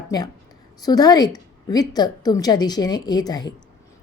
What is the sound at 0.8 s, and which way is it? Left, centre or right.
A woman's voice, centre.